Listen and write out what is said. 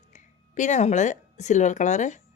പിന്നെ നമ്മൾ silver colour.